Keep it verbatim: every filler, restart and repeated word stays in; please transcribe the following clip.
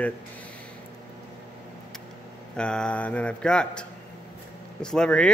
Uh, and then I've got this lever here.